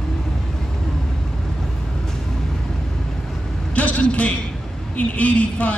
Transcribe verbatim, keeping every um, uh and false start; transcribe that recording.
Justin King in eighty-five.